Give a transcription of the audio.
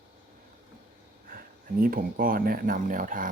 อันนี้ผมก็แนะนำแนวทาง